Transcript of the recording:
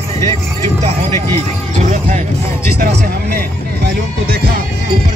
एकजुटता होने की जरूरत है। जिस तरह से हमने बैलून को देखा ऊपर।